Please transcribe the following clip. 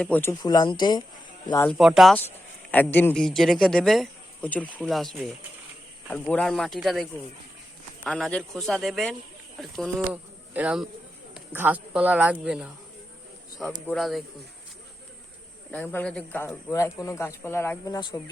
প্রচুর ফুল আনতে লাল পটাশ একদিন ভিজিয়ে রেখে দেবে, প্রচুর ফুল আসবে। আর গোড়ার মাটিটা দেখুন, আনাজের খোসা দেবেন, আর কোনো এরম ঘাসপালা রাখবে না। সব গোড়া দেখুন, ড্রাগন ফল গাছে গোড়ায় কোনো গাছপালা রাখবে না, সবজি।